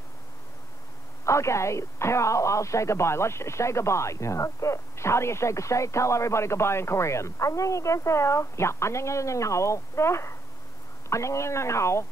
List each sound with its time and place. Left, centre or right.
1.2 s speech: left